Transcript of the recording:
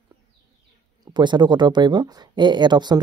পইচাটো কটাব পাৰিব। এই এড অপশ্যনটো।